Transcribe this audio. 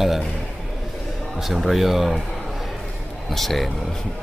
No sé, un rollo, no sé, ¿no?